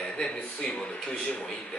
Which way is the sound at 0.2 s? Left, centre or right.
Centre.